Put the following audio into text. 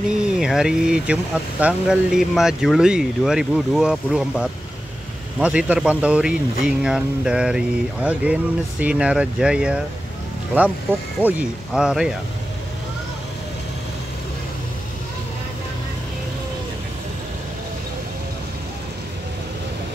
Ini hari Jumat tanggal 5 Juli 2024. Masih terpantau rinjingan dari agen Sinar Jaya Klampok Oyi area.